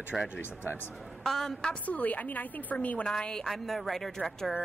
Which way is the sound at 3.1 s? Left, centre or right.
Centre.